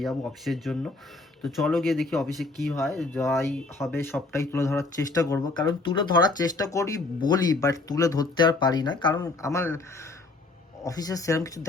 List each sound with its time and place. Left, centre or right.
0.0 s speech: centre